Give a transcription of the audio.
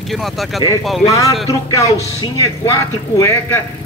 Aqui no Atacadão Paulista. Quatro calcinhas, quatro cueca.